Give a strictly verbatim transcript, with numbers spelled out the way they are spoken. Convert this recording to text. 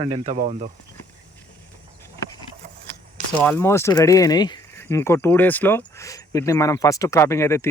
అండి ఎంత బాగుందో. So almost ready అయినాయి. ఇంకో టూ డేస్లో వీటిని మనం ఫస్ట్ క్రాపింగ్ అయితే.